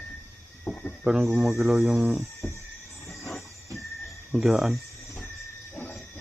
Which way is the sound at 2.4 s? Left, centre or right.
Left.